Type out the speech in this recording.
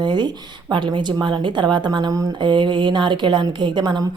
అనేది వాటి మీద చిమ్మాలండి. తర్వాత మనం ఏ నారికేళానికి అయితే మనం.